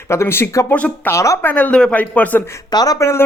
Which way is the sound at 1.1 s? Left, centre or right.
Left.